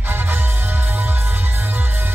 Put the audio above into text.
(no speech)